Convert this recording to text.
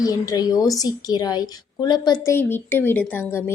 என்று யோசிக்கிறாய். குழப்பத்தை விட்டுவிடு தங்கமே.